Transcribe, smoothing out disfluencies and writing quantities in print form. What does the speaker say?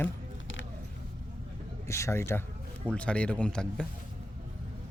এই শাড়িটা ফুল শাড়ি এরকম থাকবে।